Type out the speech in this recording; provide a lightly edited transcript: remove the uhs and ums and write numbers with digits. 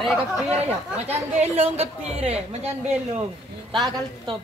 Kabbhi rè, yâ. Macan belong kabbhi rè, macan belong. Ta' kaltop.